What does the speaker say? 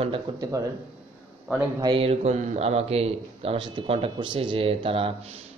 Contact করতে পারেন। অনেক ভাই এরকম আমার সাথে কন্ট্যাক্ট করছে যে তারা।